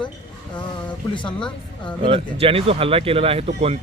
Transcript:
पोलिसांना विनंती आहे. ज्यांनी जो हल्ला केलेला आहे तो कोणत्या?